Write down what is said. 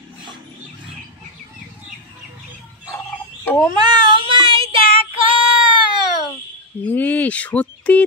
ওমা ওমা, এই দেখো। এ সত্যি।